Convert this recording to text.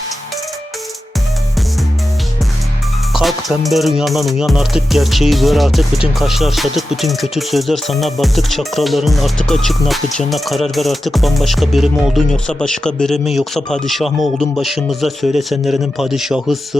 Kalk pembe rüyandan uyan artık, gerçeği gör artık. Bütün kaşlar çatık, bütün kötü sözler sana batık. Çakraların artık açık, ne yapacağına karar ver artık. Bambaşka biri mi oldun yoksa başka biri mi, yoksa padişah mı oldun başımıza? Söyle sen nerenin padişahısın?